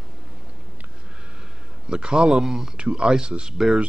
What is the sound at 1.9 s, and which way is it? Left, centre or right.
Speech, right.